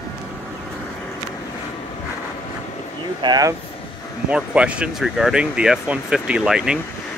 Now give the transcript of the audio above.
If you have more questions regarding the F-150 Lightning,